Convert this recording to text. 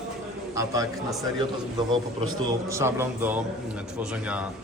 A tak na serio to zbudował po prostu szablon do tworzenia.